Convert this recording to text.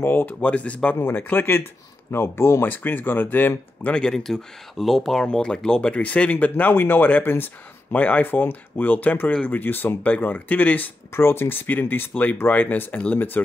Mode. What is this button? When I click it, now boom, my screen is gonna dim. I'm gonna get into low power mode, like low battery saving, but now we know what happens. My iPhone will temporarily reduce some background activities, prioritizing speed and display brightness, and limit